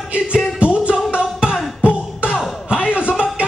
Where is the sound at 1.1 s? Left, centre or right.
Right.